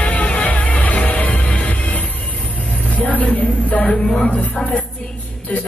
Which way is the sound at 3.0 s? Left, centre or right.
Left.